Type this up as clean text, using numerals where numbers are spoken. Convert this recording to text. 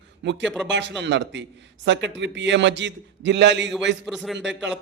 മുഖ്യപ്രഭാഷണം നടത്തി. Secretary PA Majeed, ജില്ലാ league vice president.